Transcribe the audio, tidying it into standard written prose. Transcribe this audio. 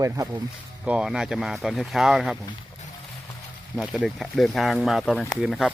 ด้วยนะครับผมก็น่าจะมาตอนเช้าๆนะครับ ผม น่าจะเดินทางมาตอนกลางคืนนะครับ